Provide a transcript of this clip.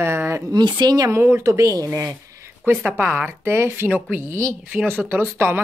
Mi segna molto bene questa parte fino qui, fino sotto lo stomaco.